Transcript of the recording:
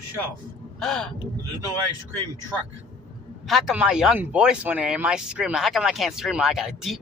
Shelf. There's no ice cream truck. How come my young voice when am I screaming? How come I can't scream? I got a deep